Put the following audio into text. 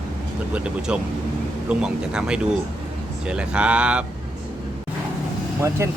เพื่อนๆท่านผู้ชม ลุงหม่องจะทำให้ดู เชิญเลยครับ เหมือนเช่น